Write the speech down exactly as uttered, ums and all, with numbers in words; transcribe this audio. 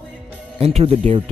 Enter the Dare.